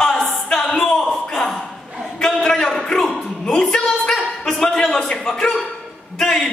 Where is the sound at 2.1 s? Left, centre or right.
Centre.